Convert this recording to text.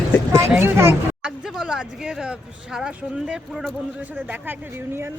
Thank you, thank you. লাগছে বলো আজকের সারা সন্ধ্যে পুরোনো বন্ধুদের সাথে দেখা, একটা রিউনিয়ন?